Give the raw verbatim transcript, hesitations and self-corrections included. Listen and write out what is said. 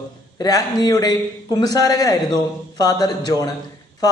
രാജ്ഞിയുടെ കുമ്പസാരകനായിരുന്നു father John.